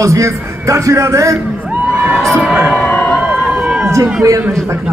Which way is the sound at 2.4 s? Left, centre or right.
Centre.